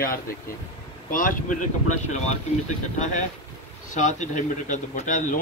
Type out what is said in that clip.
यार देखिए, 5 मीटर कपड़ा शलवार कमीज से इकट्ठा है, साथ ही 2.5 मीटर का दुपट्टा है।